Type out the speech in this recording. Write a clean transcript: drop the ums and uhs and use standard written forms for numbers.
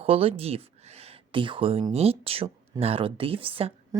Холодів. Тихою ніччю народився.